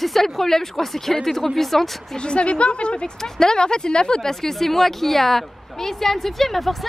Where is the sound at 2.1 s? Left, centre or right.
Left.